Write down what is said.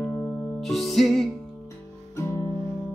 Tu sais.